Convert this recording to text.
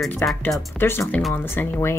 It's backed up. There's nothing on this anyway.